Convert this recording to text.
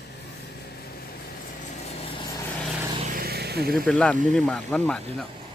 นี่ก็จะเป็นร้านมินิมาร์ทวันมาร์ทอยู่แล้ว